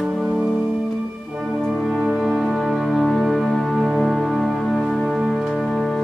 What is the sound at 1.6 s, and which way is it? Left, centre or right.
Music, centre.